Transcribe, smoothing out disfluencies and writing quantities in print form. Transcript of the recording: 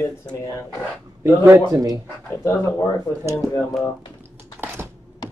Good to me, Andrew. Be good to me. It doesn't work with him, Gumbo.